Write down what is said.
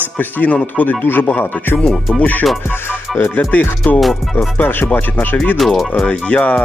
Постійно надходить дуже багато. Чому? Тому що для тих, хто вперше бачить наше відео, я